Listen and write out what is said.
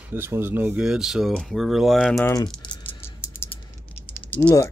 This one's no good, so we're relying on luck.